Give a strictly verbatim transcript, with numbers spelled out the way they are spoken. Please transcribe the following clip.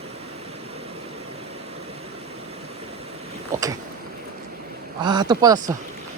오케이. 아, 또 빠졌어.